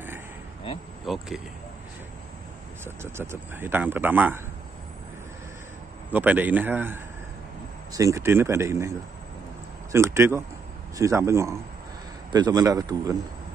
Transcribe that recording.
Eh? Oke. Set, set, set, set. Ini tangan pertama. Gue pendek ini ha. Sing gede ini pendek ini. Sing gede kok. Sing samping kok. Ben sampeyan ra keduren.